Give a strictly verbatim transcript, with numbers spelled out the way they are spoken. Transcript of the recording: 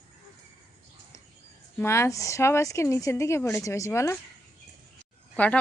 মাছ সব আজকে নিচের দিকে পড়েছে বেশি, বলো। কটা?